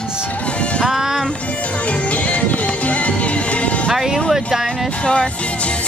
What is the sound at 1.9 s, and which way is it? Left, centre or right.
Music, left.